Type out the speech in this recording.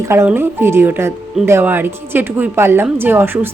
কারণে ভিডিওটা দেওয়া আর কি, যেটুকুই পারলাম। যে অসুস্থ।